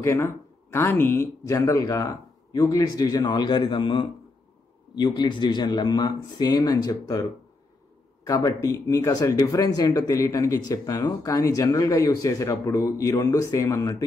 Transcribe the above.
ఓకేనా? కానీ జనరల్గా Euclid's division algorithm, Euclid's division lemma same అని చెప్తారు. కాబట్టి మీకు అసలు డిఫరెన్స్ ఏంటో తెలియటానికి చెప్పాను. కానీ జనరల్గా యూజ్ చేసేటప్పుడు ఈ రెండు సేమ్ అన్నట్టు.